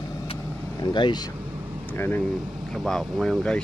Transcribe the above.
Yan guys. Yan ang trabaho ko ngayon guys.